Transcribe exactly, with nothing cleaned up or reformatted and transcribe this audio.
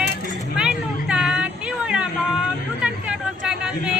मैं नूतन, new mom, नूतन के channel में।